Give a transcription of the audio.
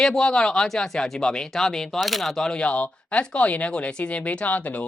ရဲ့ဘဝကတော့အားကျစရာကြီးပါပဲ။ဒါအပြင်သွားချင်တာသွားလို့ရအောင် escort ယာဉ်တန်းကိုလည်းစီစဉ်ပေးထားသလို။